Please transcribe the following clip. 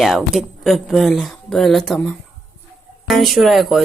Ya git böyle. Böyle tamam. Ben şuraya koydum.